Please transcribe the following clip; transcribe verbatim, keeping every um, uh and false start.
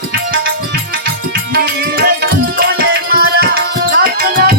વીર સંતોને મારા.